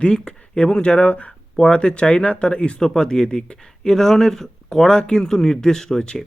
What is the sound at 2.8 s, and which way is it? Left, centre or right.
Speech, centre.